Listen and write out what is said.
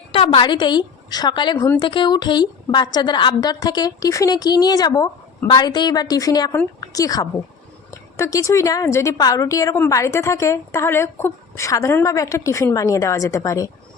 একটা বাড়িতেই সকালে ঘুম থেকে উঠেই বাচ্চাদের আবদার থাকে টিফিনে কী নিয়ে যাব, বাড়িতেই বা টিফিনে এখন কি খাবো। তো কিছুই না, যদি পাউরুটি এরকম বাড়িতে থাকে তাহলে খুব সাধারণভাবে একটা টিফিন বানিয়ে দেওয়া যেতে পারে।